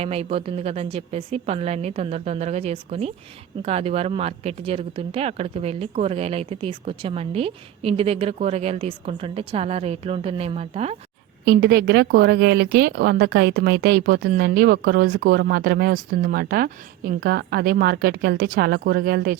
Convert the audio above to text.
Time అయిపోతుంది కదని చెప్పేసి పనులన్నీ తొందర తొందరగా చేసుకుని ఇంకా ఆదివారం మార్కెట్ జరుగుతుంటే అక్కడికి వెళ్ళి కూరగాయలు అయితే తీసుకొచ్చామండి. ఇంటి దగ్గర కూరగాయలు తీసుకుంటుంటే చాలా రేట్లు ఉంటున్నాయన్నమాట. ఇంటి దగ్గర కూరగాయలకి 100 కాగితం అయితే అయిపోతుందండి. ఒక్కరోజు కూర మాత్రమే వస్తుందన్నమాట. ఇంకా అదే మార్కెట్కి వెళ్తే చాలా కూరగాయలు.